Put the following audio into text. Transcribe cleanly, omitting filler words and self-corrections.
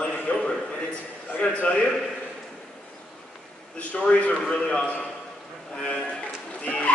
Elena Gilbert. And it's, I gotta tell you, the stories are really awesome. And the